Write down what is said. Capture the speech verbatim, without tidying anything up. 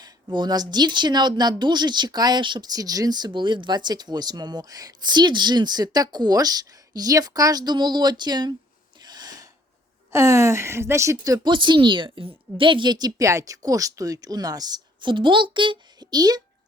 Бо у нас дівчина одна дуже чекає, щоб ці джинси були в двадцять восьмому. Ці джинси також є в кожному лоті. Е, значить, по ціні дев'ять і п'ять коштують у нас футболки і